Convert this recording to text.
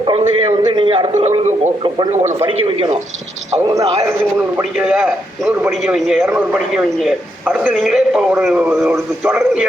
குழந்தைய வந்து நீங்கள் அடுத்த லெவலுக்கு கொண்டு போகணும், படிக்க வைக்கணும். அவங்க வந்து 1300 படிக்கிறதா 100 படிக்க வைங்க, 200 படிக்க வைங்க. அடுத்து நீங்களே இப்போ ஒரு தொடர்ந்து.